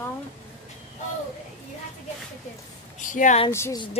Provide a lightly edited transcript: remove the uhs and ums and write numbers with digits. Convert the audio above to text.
Oh, you have to get tickets. Yeah, and she's